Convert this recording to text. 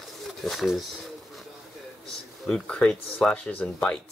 This is Loot Crate Slashes and Bites.